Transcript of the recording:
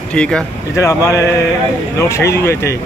ठीक है। इधर हमारे लोग शहीद हुए थे।